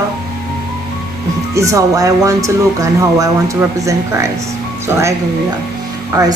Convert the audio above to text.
Is how I want to look and how I want to represent Christ. So I agree with that. All right.